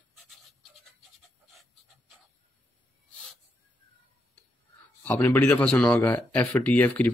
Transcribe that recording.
आपने बड़ी दफ़ा सुना होगा FATF की।